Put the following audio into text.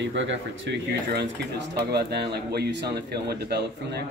You broke out for two huge runs. Can you just talk about that and what you saw on the field and what developed from there?